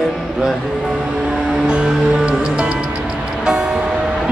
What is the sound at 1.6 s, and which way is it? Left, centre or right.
Music, centre.